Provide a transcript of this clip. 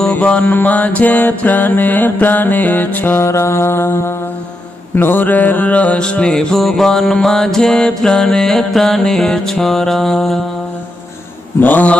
ভুবন মাঝে প্রাণে প্রাণে ছড়া, নূরের রশ্মি ভুবন মাঝে প্রাণে প্রাণে ছড়া। মহা।